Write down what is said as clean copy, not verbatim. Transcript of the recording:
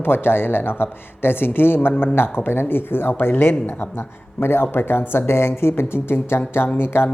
พอใจแหละนะครับ แต่สิ่งที่มันหนักกว่าไปนั้นอีกคือเอาไปเล่นนะครับนะไม่ได้เอาไปการแสดงที่เป็นจริงๆจังๆมีการ